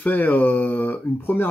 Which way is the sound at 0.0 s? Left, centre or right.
Left.